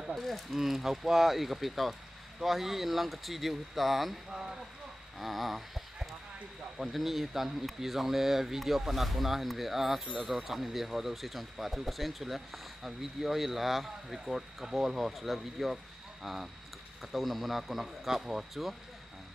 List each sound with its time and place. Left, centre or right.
0.1 s speech: centre
4.3 s speech: centre
5.2 s speech: centre